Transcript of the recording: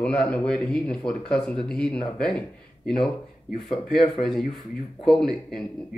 Go not in the way of the heathen, for the customs of the heathen are vain. You know, you paraphrasing, you quoting it, and